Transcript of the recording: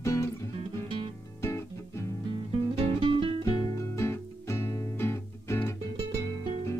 (no speech)